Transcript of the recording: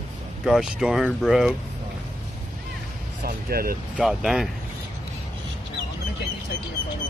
Gosh darn, bro. Son, get it. God dang. Now I'm gonna get you taking a photo.